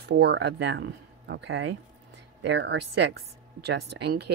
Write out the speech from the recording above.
4 of them, okay? There are 6, just in case.